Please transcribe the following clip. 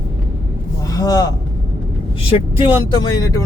మహా శక్తివంతమైనటువంటి.